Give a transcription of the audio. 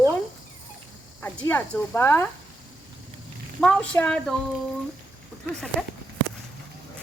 आजी आजोबा, मावशा दोन. उठू शकत.